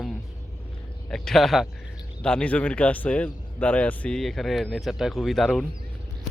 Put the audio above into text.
একটা ধানি জমির কাছে দাঁড়ায় আছি। এখানে নেচারটা খুবই দারুণ।